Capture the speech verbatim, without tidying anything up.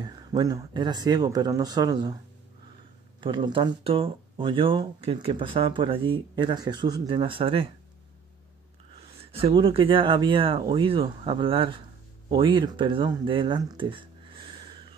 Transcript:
Bueno, era ciego, pero no sordo. Por lo tanto, oyó que el que pasaba por allí era Jesús de Nazaret. Seguro que ya había oído hablar, oír, perdón, de él antes.